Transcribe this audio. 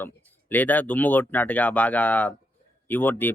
లేదా దుమ్ము కొట్టినట్టుగా బాగా ఇవ్వద్ది.